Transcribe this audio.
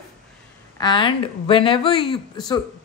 And whenever you, so